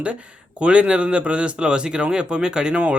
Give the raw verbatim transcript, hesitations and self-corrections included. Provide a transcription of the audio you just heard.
குளிர் நிறைந்த பிரதேசத்தில் வசிக்கிறவங்க எப்போவுமே கடினமாக.